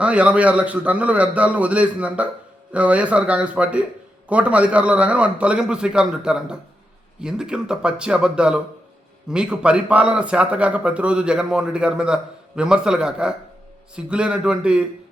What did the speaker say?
86 లక్షల టన్నుల వ్యర్థాలను వదిలేసిందంట వైఎస్ఆర్ కాంగ్రెస్ పార్టీ. కూటమి అధికారంలో రాగానే వాటిని తొలగింపు శ్రీకారం చుట్టారంట. ఎందుకింత పచ్చి అబద్ధాలు? మీకు పరిపాలన చేతగాక ప్రతిరోజు జగన్మోహన్ రెడ్డి గారి మీద విమర్శలు కాక సిగ్గులేనటువంటి.